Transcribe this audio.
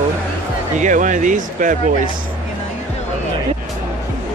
You get one of these bad boys.